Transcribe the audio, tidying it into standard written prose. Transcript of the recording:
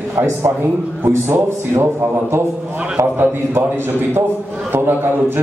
Այս պահին հույսով, սիրով, հավատով, պարտադիր բարի ժպիտով, տոնական ու